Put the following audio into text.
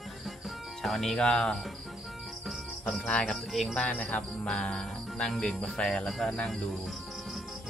เช้านี้ก็ ผ่อนคลายกับตัวเองบ้างนะครับ มานั่งดื่มกาแฟแล้วก็นั่งดู